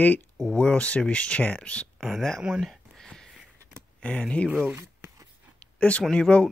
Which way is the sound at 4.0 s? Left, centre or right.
Left.